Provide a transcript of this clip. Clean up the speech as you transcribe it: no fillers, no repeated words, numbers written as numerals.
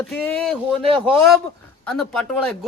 થી હોને હોબ અને પટવળે.